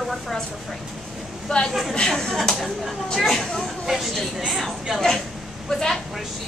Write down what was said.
Work for us for free. But What is she now? What's that? What is she?